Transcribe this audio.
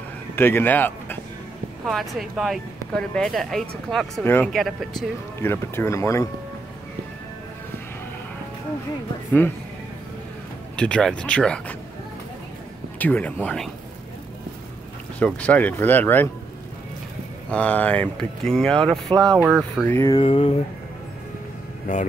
Take a nap. Party by go to bed at 8 o'clock so we can get up at 2. Get up at 2 in the morning. Oh, hey, what's this? To drive the truck. 2 in the morning. So excited for that, right? I'm picking out a flower for you. Not